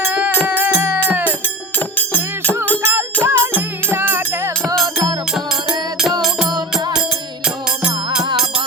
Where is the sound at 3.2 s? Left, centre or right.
Right.